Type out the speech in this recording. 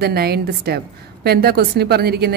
The ninth step. അപ്പോൾ എന്താ ക്വസ്റ്റിനിൽ പറഞ്ഞിരിക്കുന്നത്?